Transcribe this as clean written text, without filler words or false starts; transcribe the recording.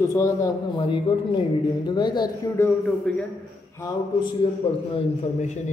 तो स्वागत है आपका हमारी एक और नई वीडियो में। तो गाइस आज की वीडियो का टॉपिक है how to see your personal information.